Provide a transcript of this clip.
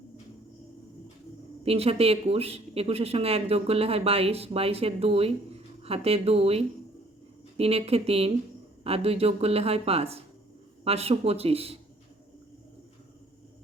3 সাতে 21, 21-এর সঙ্গে 1 যোগ করলে হয় 22, 22-এর 2, হাতে 2, 3 একে 3, আর 2 যোগ করলে হয় 5, 525।